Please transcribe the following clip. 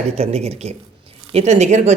ఇతని దగ్గరికి.